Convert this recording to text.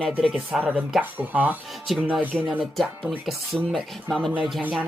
애들에게 살얼음 같고, huh? 지금 너의 그녀는 딱 보니까 숙맥. 맘은 널 향한.